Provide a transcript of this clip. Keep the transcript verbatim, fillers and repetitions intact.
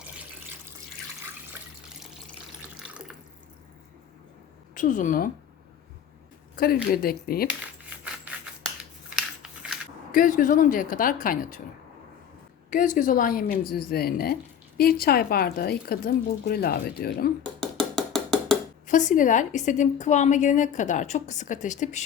Tuzunu, karabiberi de ekleyip göz göz oluncaya kadar kaynatıyorum. Göz göz olan yemeğimizin üzerine bir çay bardağı yıkadığım bulgur ilave ediyorum. Fasulyeler istediğim kıvama gelene kadar çok kısık ateşte pişiyor.